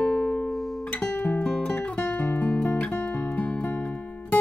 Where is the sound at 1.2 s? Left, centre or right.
Centre.